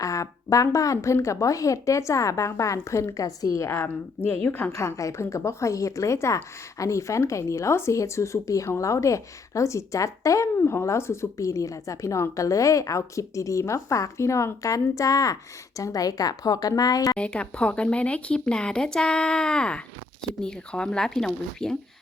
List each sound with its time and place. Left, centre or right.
0.0 s speech: left
3.7 s speech: left
4.7 s a woman's voice: left
17.2 s speech: centre